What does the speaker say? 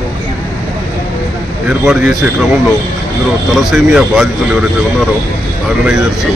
ఏర్పాటు చేసే క్రమంలో ఇందులో తలసేమియా బాధితులు ఎవరైతే ఉన్నారో ఆర్గనైజర్స్.